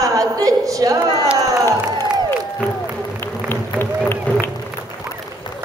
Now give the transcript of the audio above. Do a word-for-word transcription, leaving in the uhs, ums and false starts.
Good job.